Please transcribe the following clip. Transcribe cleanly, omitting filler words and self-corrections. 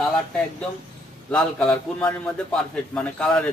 কালারটা একদম লাল কালার, কুরবানির মধ্যে পারফেক্ট, মানে কালারের।